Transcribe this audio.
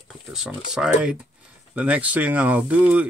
Put this on the side. The next thing I'll do